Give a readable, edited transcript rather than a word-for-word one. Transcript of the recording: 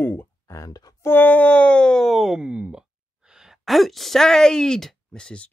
And Form! Outside, Mrs.